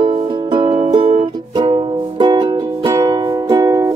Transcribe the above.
(no speech)